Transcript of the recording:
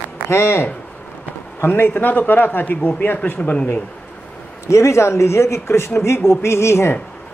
हैं। हमने इतना तो करा था कि गोपियां कृष्ण बन गईं, ये भी जान लीजिए कि कृष्ण भी गोपी ही हैं।